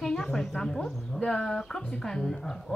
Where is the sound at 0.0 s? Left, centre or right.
Centre.